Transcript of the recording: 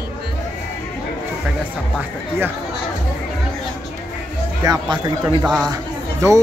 Deixa eu pegar essa parte aqui, ó. Tem uma parte aqui pra mim dar.